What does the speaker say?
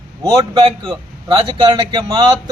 Vote bank ರಾಜಕಾರಣಕ್ಕೆ ಮಾತ್ರ.